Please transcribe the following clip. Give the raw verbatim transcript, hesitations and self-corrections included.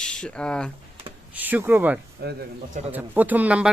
শুক্রবার। এই দেখেন বাচ্চাটা দেখেন। আচ্ছা, প্রথম নাম্বার।